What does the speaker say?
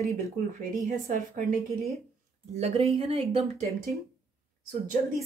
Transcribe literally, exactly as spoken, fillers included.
बिल्कुल रेडी है सर्व करने के लिए। लग रही है ना एकदम टेम्पटिंग। सो जल्दी।